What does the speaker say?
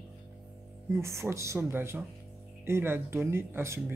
une forte somme d'argent et l'a donnée à ce monsieur.